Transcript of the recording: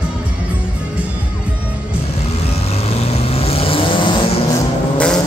(no speech)